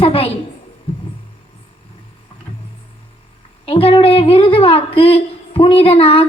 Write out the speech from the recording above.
சபை. எங்களுடைய விருது வாக்கு புனித.